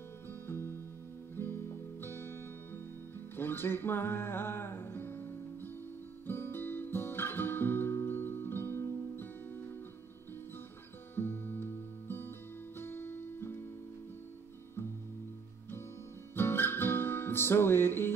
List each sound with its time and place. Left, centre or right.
0.3 s music: left
11.1 s music: left
16.3 s music: left